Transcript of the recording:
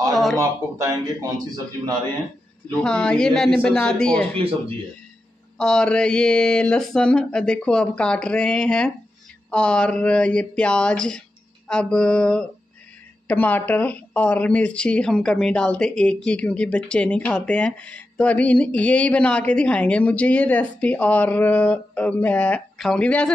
आज हम आपको बताएंगे कौन सी सब्जी बना रहे हैं जो हाँ, ये मैंने बना दी है, कॉस्टली सब्जी है। और ये लहसुन देखो अब काट रहे हैं, और ये प्याज, अब टमाटर और मिर्ची हम कमी डालते एक ही, क्योंकि बच्चे नहीं खाते हैं। तो अभी यही बना के दिखाएंगे मुझे ये रेसिपी, और मैं खाऊंगी। वैसे।